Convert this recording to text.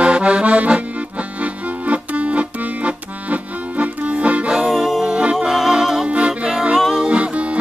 Roll out the barrel.